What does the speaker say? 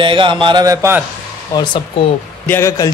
जाएगा हमारा व्यापार और सबको इंडिया का कल्चर।